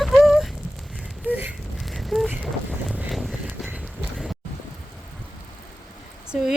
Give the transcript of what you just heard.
So,